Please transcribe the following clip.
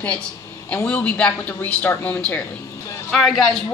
Pits, and we will be back with the restart momentarily. Alright guys,